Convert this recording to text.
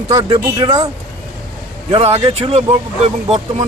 তার ডেপুটিরা যারা আগে ছিল এবং বর্তমানে।